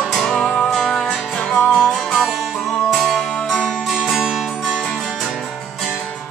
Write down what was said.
Boy, come on home, boy.